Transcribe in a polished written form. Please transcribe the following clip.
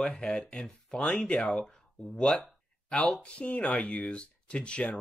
Ahead and find out what alkene I used to generate.